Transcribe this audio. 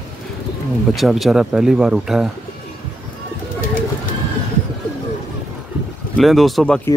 बच्चा बेचारा पहली बार उठा है। लें दोस्तों, बाकी।